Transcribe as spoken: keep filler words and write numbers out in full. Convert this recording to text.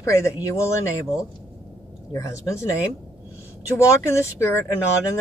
Pray that you will enable your husband's name to walk in the Spirit and not in the